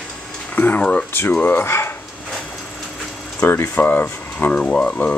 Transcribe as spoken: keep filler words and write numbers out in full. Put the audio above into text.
Now we're up to a thirty-five hundred watt load.